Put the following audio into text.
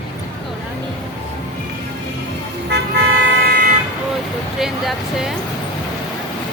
ওই তো ট্রেন যাচ্ছে।